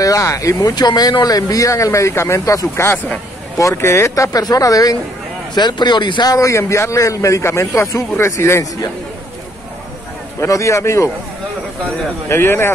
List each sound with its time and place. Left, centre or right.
0.0 s speech: left
0.6 s speech: left
5.5 s speech: left
6.4 s speech: left
10.4 s speech: left
12.3 s speech: left